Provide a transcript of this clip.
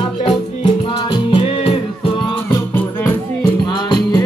Chapeuzinho, marinheiro, só seu bonezinho, marinheiro.